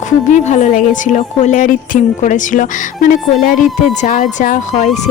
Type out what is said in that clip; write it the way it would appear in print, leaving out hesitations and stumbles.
খুবই ভালো লেগেছিলো। কোলিয়ারির থিম করেছিল, মানে কোলিয়ারিতে যা যা হয়।